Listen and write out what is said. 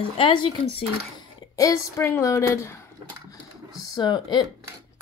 As you can see, it is spring-loaded, so it